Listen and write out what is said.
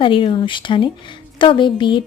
বাড়ির অনুষ্ঠানে। তবে বিয়ে।